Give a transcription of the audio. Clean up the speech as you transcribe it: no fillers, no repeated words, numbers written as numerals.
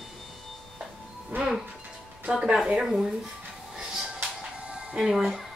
Talk about air horns. Anyway.